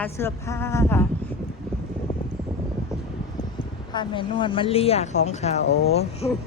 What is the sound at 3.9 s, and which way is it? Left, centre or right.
Speech, centre.